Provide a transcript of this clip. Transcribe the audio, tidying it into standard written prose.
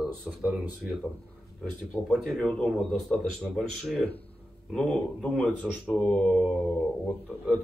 Со вторым светом. То есть теплопотери у дома достаточно большие. Но думается, что вот